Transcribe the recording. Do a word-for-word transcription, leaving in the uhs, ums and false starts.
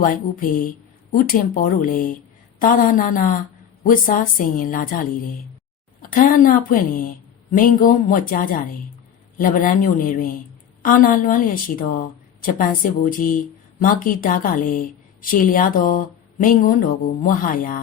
ပိုင်ဦးဖေဦးထင်ပေါ်တို့လည်းသာသာနာနာဝတ်စားဆင်ယင်လာကြလေတယ်။အခမ်းအနားဖွင့်လျင်မိန့်ခွန်းမြွက်ကြားကြတယ်။လက်ပံတန်းမြို့နယ်တွင် အာဏာလွှမ်းလျက်ရှိသောဂျပန်စစ်ဗိုလ်ကြီးမာကီတာကလည်းရှည်လျားသောမိန့်ခွန်းတော်ကိုမြွက်ဟရာ။